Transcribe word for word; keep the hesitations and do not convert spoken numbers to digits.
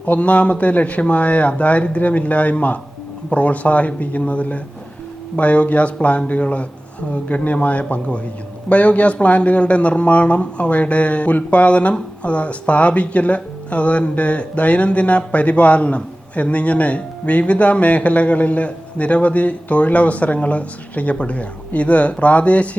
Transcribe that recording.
ഒന്നാമത്തെ ലക്ഷ്യമായ ദാരിദ്ര്യമില്ലായ്മ പ്രോത്സാഹിപ്പിക്കുന്നതിൽ ബയോഗ്യാസ് പ്ലാന്റുകൾ ഗണ്യമായ പങ്ക് വഹിക്കുന്നു. ബയോഗ്യാസ് പ്ലാന്റുകളുടെ നിർമ്മാണം, അവയുടെ ഉൽപ്പാദനം, അത് സ്ഥാപിക്കൽ, അതിന്റെ ദൈനംദിന പരിപാലനം എന്നിങ്ങനെ വിവിധ മേഖലകളിൽ നിരവധി തൊഴിലവസരങ്ങൾ സൃഷ്ടിക്കപ്പെടുകയാണ്. ഇത് പ്രാദേശിക.